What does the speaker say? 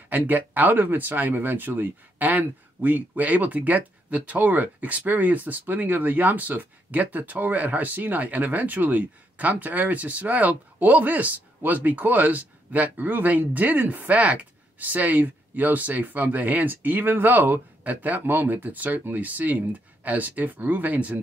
and get out of Mitzrayim eventually, and we were able to get the Torah, experience the splitting of the Yam Suf, get the Torah at Har Sinai, and eventually come to Eretz Yisrael. All this was because that Reuven did in fact save Yosef from their hands, even though at that moment it certainly seemed as if Reuven's